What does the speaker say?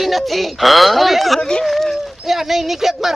નથી. હવે એ નહીં નીકળે તો મારે.